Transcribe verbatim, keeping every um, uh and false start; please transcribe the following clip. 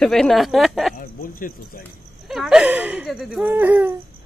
দেবে না। আর বলছে তো তাই। যেতে দেবো।